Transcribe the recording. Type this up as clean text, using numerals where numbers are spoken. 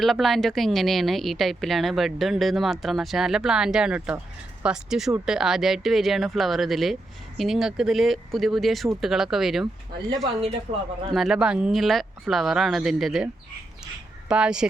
ഉള്ള പ്ലാന്റൊക്കെ ഇങ്ങനെയാണ്, ഈ ടൈപ്പിലാണ്. ബെഡ് ഉണ്ട് എന്ന് മാത്രം, പക്ഷേ നല്ല പ്ലാന്റാണ് കേട്ടോ. ഫസ്റ്റ് ഷൂട്ട് ആദ്യമായിട്ട് വരികയാണ് ഫ്ലവർ ഇതിൽ. ഇനി നിങ്ങൾക്ക് ഇതിൽ പുതിയ പുതിയ ഷൂട്ടുകളൊക്കെ വരും. നല്ല ഭംഗിയുള്ള ഫ്ലവറാണ്. നല്ല ഭംഗിയുള്ള ഫ്ലവറാണ് ഇതിന്റെത്. അപ്പോൾ ആവശ്യ.